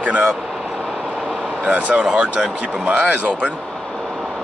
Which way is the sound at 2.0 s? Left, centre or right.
Right.